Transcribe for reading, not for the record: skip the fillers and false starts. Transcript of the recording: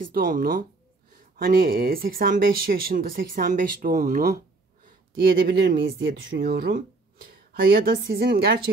Doğumlu. Hani 85 yaşında, 85 doğumlu diyebilir miyiz diye düşünüyorum. Ha, ya da sizin gerçekten.